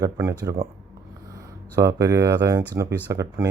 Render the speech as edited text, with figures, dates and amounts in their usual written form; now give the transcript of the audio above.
Cut பண்ணி வச்சுருக்கோம். So பெரிய அதை சின்ன பீஸாக கட் பண்ணி.